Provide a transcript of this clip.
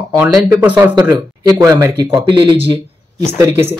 Online paper solve कर रहे हो, एक OMR की कॉपी ले लीजिए इस तरीके से।